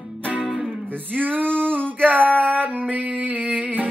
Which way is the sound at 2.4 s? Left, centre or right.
Right.